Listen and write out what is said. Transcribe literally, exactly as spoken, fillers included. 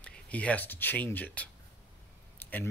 He has to change it and